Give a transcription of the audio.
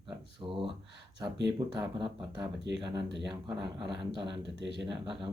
sabbaso. Sabbe buddhā balappattā, paccekānañca yaṃ balaṃ, arahantānañca tejena, rakkhaṃ